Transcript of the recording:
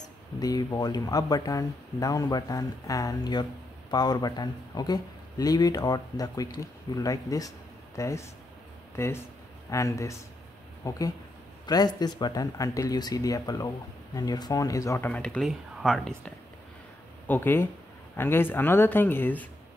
The volume up button, down button and your power button. Okay, leave it out the quickly. You like this, this, this and this. Okay, press this button until you see the Apple logo and your phone is automatically hard reset. Okay, and guys, another thing is,